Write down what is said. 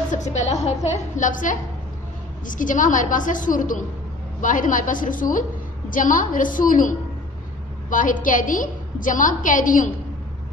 सबसे पहला हर्फ है, लफ्ज़ है, जिसकी जमा हमारे पास है सुरतुम। वाहिद हमारे पास रसूल, जमा रसूलूं। वाहिद कैदी, जमा कैदियों।